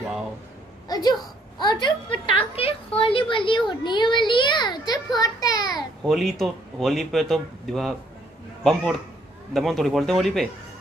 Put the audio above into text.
Wow. और जो पटाखे होली वाली होने वाली है तो फोड़ते हैं। होली पे तो बम फोड़, दमन थोड़ी बोलते हैं होली पे।